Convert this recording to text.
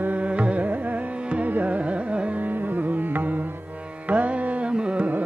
Jamuna.